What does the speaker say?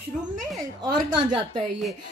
Washroom में और कहाँ जाता है ये?